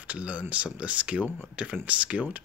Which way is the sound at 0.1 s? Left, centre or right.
Right.